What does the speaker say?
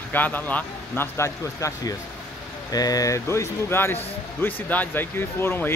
Marcada lá na cidade de Duas Caxias. Dois lugares, duas cidades aí que foram aí.